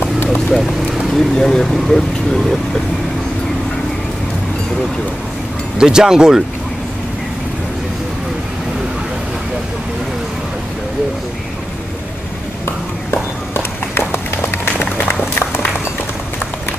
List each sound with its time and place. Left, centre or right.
0.5 s speech: centre
5.8 s speech: centre
13.6 s run: left
15.0 s applause: left